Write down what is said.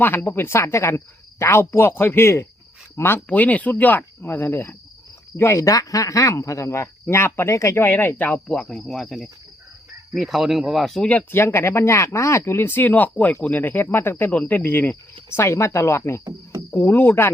มาหันบ่เป็นซาดจักอัน จาวปลวกข่อยพี้ หมักปุ๋ยนี่สุดยอด ว่าซั่นเด้ ย่อยดะหะห้าม ว่าซั่นว่า หยาบปานใดก็ย่อยได้ จาวปลวกนี่ ว่าซั่นเด้ มีเฒ่าหนึ่งเพราะว่า สูอย่าเถียงกันให้มันยากนะ จุลินทรีย์หน่อกล้วยกูเนี่ยเฮ็ดมาตั้งแต่ดนแต่ดีนี่ ใส่มาตลอดนี่ กูรู้ด้าน